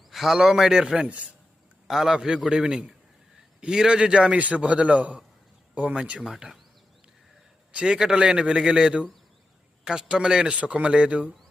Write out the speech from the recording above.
Hello my dear friends, all of you good evening. ఈరోజు Jamie సుబోధలో ఓ మంచి మాట. చీకటి లేని వెలుగు లేదు, కష్టము లేని సుఖము లేదు.